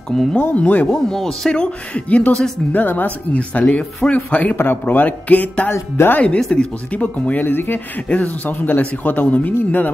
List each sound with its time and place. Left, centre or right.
0.1 s speech: centre
0.6 s speech: left
0.8 s speech: centre
1.6 s a woman's voice: left
4.6 s speech: left
5.7 s speech: left
6.1 s speech: left